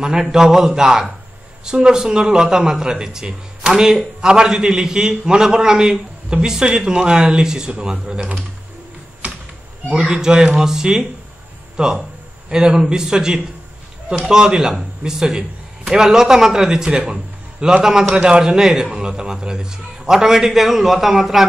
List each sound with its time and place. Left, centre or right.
0.2 s a man's voice: centre
10.1 s a man's voice: centre